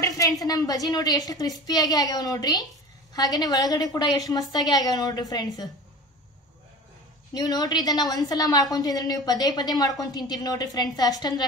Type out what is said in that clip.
ನೋಡ್ರಿ ಫ್ರೆಂಡ್ಸ್, ನಮ್ಮ ಬಜ್ಜಿ ನೋಡ್ರಿ ಎಷ್ಟು ಕ್ರಿಸ್ಪಿಯಾಗಿ ಆಗ್ಯಾವ ನೋಡ್ರಿ. ಹಾಗೇನೆ ಒಳಗಡೆ ಕೂಡ ಎಷ್ಟು ಮಸ್ತಾಗಿ ಆಗ್ಯಾವ ನೋಡ್ರಿ ಫ್ರೆಂಡ್ಸ್. ನೀವು ನೋಡ್ರಿ, ಇದನ್ನ ಒಂದ್ಸಲ ಮಾಡ್ಕೊಂಡ್ ತಿಂದ್ರೆ ನೀವು ಪದೇ ಪದೇ ಮಾಡ್ಕೊಂಡ್ ತಿಂತೀರಿ ನೋಡ್ರಿ ಫ್ರೆಂಡ್ಸ್. ಅಷ್ಟಂದ್ರೆ.